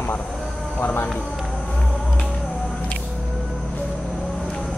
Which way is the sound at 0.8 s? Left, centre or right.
Left.